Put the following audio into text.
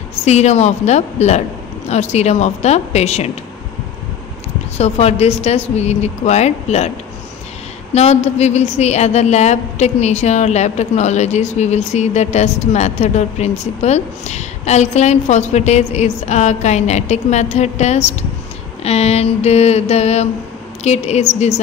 Serum of the blood or serum of the patient. So for this test we required blood. Now we will see as a lab technician or lab technologist, we will see the test method or principle. Alkaline phosphatase is a kinetic method test, and the kit is designed.